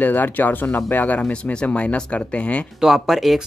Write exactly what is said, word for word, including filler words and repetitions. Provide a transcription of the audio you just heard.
हज़ार चार सौ नब्बे अगर हम इसमें से माइनस करते हैं तो आप पर एक।